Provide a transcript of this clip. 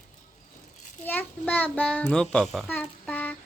Yes, Baba. No papa. Papa.